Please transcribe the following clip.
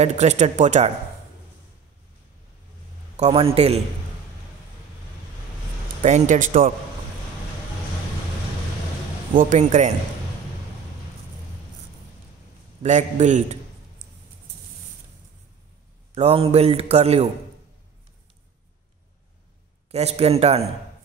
Red crested pochard, common teal, painted stork, whooping crane, black billed, long billed curlew, Caspian tern.